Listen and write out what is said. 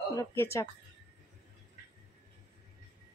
Olop ketchup.